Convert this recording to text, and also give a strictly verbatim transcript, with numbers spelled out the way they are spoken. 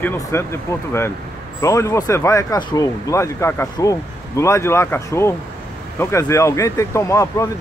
Aqui no centro de Porto Velho. Pra onde você vai é cachorro, do lado de cá cachorro, do lado de lá cachorro. Então quer dizer, alguém tem que tomar uma providência.